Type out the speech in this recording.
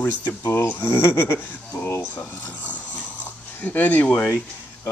Where's the bull? Bull. Anyway,